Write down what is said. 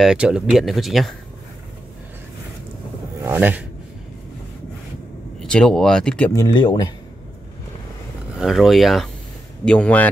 Trợ lực điện này quý chị nhé. Đó, đây. Chế độ tiết kiệm nhiên liệu này. Rồi điều hòa.